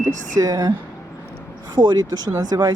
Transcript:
Десь fuori, то що називається.